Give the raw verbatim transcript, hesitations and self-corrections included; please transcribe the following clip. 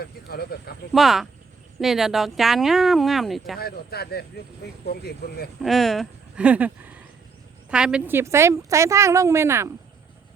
ที่เขาแล้วก็กลับ บ่ นี่แหละดอกจานงามงามนี่จ้ะ ให้ดอกจานเนี่ยไม่กองที่เบิ่งเนี่ย เออ ถ่ายเป็นคลิปใส่ใส่ทางลงแม่น้ำ